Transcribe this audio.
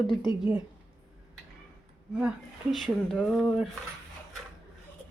দিতে গিয়ে। বাহ, কি সুন্দর।